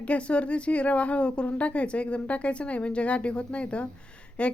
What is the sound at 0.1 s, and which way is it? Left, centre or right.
A woman's voice, left.